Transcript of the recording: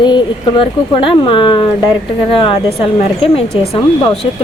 ఇక్కడ వరకు కూడా మా డైరెక్టర్ గారి ఆదేశాల మేరకే మేము చేసాము. భవిష్యత్తు.